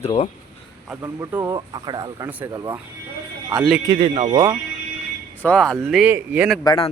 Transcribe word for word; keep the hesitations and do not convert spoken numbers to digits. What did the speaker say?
ಇದ್ರು. ಅದು ಬಂದ್ಬಿಟ್ಟು ಆ ಕಡೆ ಅಲ್ಲಿ ಕಾಣಿಸ್ತೈತಲ್ವಾ, ಅಲ್ಲಿ ಇಕ್ಕಿದ್ದೀವಿ ನಾವು. ಸೊ ಅಲ್ಲಿ ಏನಕ್ಕೆ ಬೇಡ.